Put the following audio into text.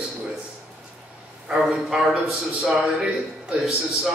With? Are we part of society? A society?